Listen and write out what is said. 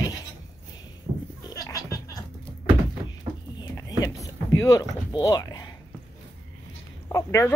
Yeah. Yeah, him's a beautiful boy. Oh, there.